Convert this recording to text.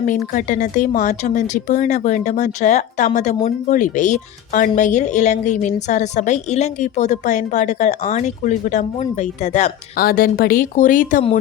மின் கட்டணத்தை மாற்றமின்றி பேண வேண்டும் என்ற தமது முன்மொழிவை அண்மையில் இலங்கை மின்சார சபை இலங்கை பொது பயன்பாடுகள் ஆணைக்குழுவிடம் முன்வைத்தது. அதன்படி குறித்த